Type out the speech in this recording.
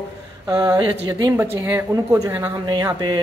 यतीम बच्चे हैं उनको जो है ना हमने यहाँ पे।